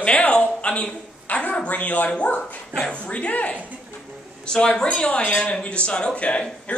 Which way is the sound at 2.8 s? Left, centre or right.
Left.